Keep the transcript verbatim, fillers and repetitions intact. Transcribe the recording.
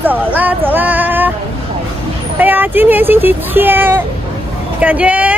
走啦走啦！哎呀，今天星期天，感觉。